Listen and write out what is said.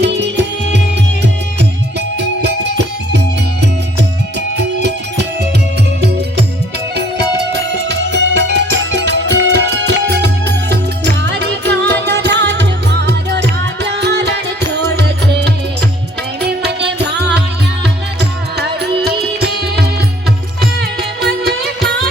રે. દ્વારિકાનો નાથ મારો રાજા રણછોડ છે, એણે મને માયા લગાડી રે, એણે મને.